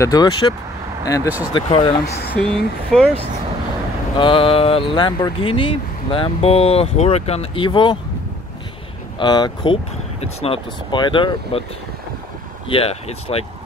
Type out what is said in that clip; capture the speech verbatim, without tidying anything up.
The dealership, and this is the car that I'm seeing first. Uh, Lamborghini Lambo Huracan Evo uh, Coupe. It's not a spider, but yeah, it's like